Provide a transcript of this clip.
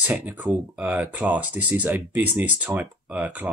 technical class. This is a business type class.